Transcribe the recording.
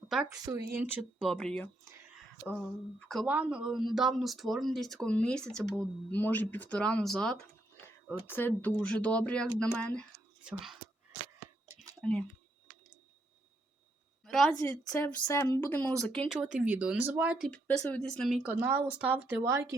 А так все інше добре є. Клан недавно створений, десь такого місяця, або може півтора назад. Це дуже добре, як на мене. Все. А ні. Наразі це все. Ми будемо закінчувати відео. Не забувайте підписуватись на мій канал, ставити лайки.